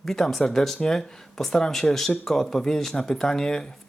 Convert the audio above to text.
Witam serdecznie. Postaram się szybko odpowiedzieć na pytanie, w